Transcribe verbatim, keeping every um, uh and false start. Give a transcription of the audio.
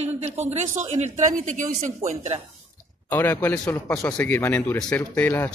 Del Congreso en el trámite que hoy se encuentra. Ahora, ¿cuáles son los pasos a seguir? ¿Van a endurecer ustedes las